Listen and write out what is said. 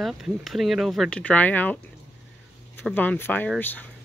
Up and putting it over to dry out for bonfires.